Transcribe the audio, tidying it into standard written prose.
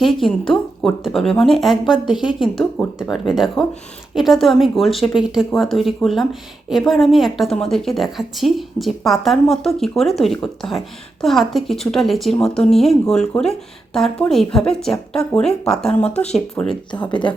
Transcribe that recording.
কিন্তু করতে পারবে, মানে একবার দেখেই কিন্তু করতে পারবে। দেখো এটা তো আমি গোল শেপে ঠেকুয়া তৈরি করলাম। এবার আমি একটা তোমাদেরকে দেখাচ্ছি যে পাতার মতো কি করে তৈরি করতে হয়। তো হাতে কিছুটা লেচির মতো নিয়ে গোল করে তারপর এইভাবে চ্যাপটা করে পাতার মতো শেপ করে দিতে হবে। দেখো।